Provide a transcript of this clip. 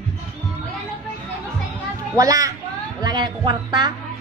Wala. Wala nga ko kwarta.